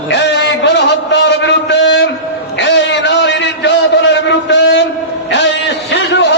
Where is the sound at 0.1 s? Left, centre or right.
Left.